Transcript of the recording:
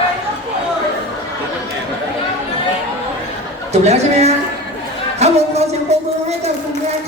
จบแล้วใช่ไหมฮะ ครับผมขอเสียงปรบมือให้กับกลุ่มงาน